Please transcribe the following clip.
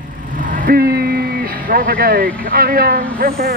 Peace, Overkijk, Arjan van.